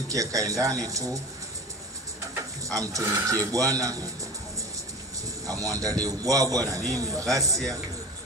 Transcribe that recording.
Akae ndani tu amtumikie Bwana, amwandalie ubwabwa na nini, ghasia.